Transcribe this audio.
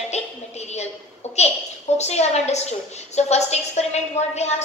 Genetic material. Okay, hope so you have understood. So first experiment what we have